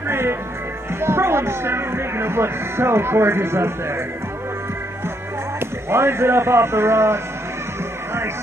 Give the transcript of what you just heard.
Ridge, throwing snow, making it look so gorgeous up there. Lines it up off the rock. Nice.